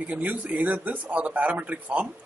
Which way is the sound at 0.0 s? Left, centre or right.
Right.